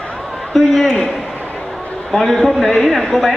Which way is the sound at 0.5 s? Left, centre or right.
Centre.